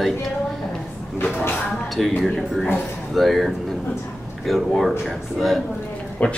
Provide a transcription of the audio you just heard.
And get my 2-year degree there, and then go to work after that. What's